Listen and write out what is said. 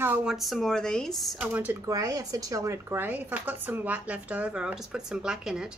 I want some more of these. I wanted grey. I said to you I wanted grey. If I've got some white left over, I'll just put some black in it.